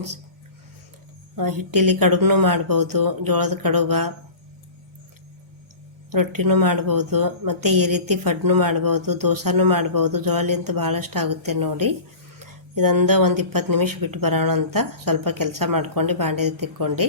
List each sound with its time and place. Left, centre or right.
1.4 s speech: right
6.1 s speech: right